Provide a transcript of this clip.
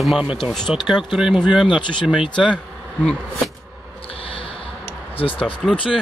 Mamy tą szczotkę, o której mówiłem, znaczy się myjce. Zestaw kluczy.